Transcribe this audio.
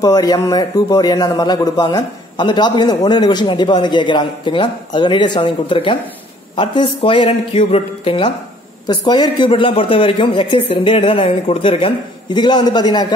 Power m, 2 power n அந்த மாதிரிலாம் கொடுப்பாங்க. அந்த டாபிக் வந்து ஒன்று ரெண்டு கொஸ்டின் கண்டிப்பாக வந்து கேட்குறாங்க, ஓகேங்களா? அது டீடைல்ஸ் வந்து கொடுத்துருக்கேன். அடுத்து square and cube root, ஓகேங்களா? இப்போ ஸ்கொயர் கியூப் ரூட்லாம் பொறுத்த வரைக்கும் எக்ஸசைஸ் ரெண்டே ரெண்டு தான் நான் வந்து கொடுத்துருக்கேன். இதுக்கெல்லாம் வந்து பார்த்தீங்கன்னாக்கா.